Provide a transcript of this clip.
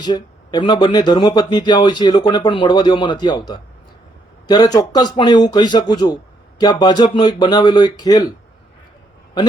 છે, એમના બંને ધર્મપત્ની ત્યાં હોય છે, એ લોકોને પણ મળવા દેવામાં નથી આવતા. ત્યારે ચોક્કસપણે એવું કહી શકું છું કે આ ભાજપનો એક બનાવેલો એક ખેલ અને